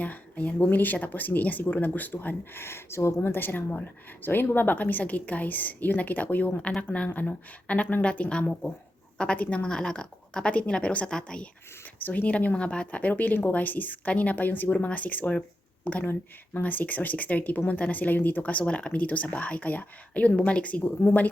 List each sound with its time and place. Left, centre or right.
0.0 s speech: left
3.2 s a woman's voice: left
6.6 s speech: left
11.9 s speech: left